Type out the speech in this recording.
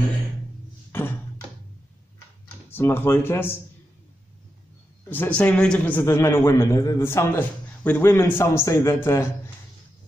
Some machlokes. Same, no difference if there's men or women. With women, some say that.